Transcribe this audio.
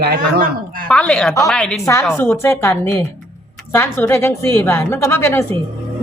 หลายเนาะ ปลาเหล็กอันตรายเด้นี่ สารสูตรใส่กันนี่ สารสูตรได้จังซี่บาดมันก็มาเป็นจังซี่